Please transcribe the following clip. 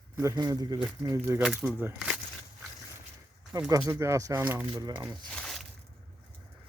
দেখেন এদিকে দেখেন, এই যে গাছগুলো দেখেন, সব গাছেতে আছে আলহামদুলিল্লাহ আম আছে।